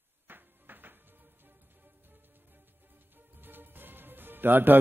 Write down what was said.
Tata.